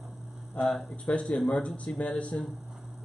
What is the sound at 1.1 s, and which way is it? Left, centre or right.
Speech, left.